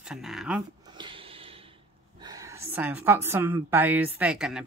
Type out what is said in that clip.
for now. So I've got some bows. They're going to